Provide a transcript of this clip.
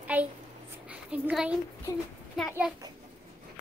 8, 9, not yet.